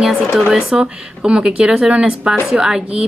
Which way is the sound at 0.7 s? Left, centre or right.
Centre.